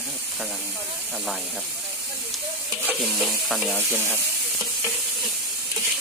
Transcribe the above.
กำลังอร่อยครับ กินข้าวเหนียวกินครับ